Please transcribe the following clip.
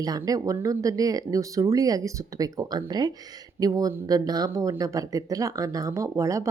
ಅಂದರೆ ಒಂದೊಂದನ್ನೇ ನೀವು ಸುರುಳಿಯಾಗಿ ಸುತ್ತಬೇಕು. ಅಂದರೆ ನೀವು ಒಂದು ನಾಮವನ್ನು ಬರೆದಿರ್ತೀರಲ್ಲ, ಆ ನಾಮ.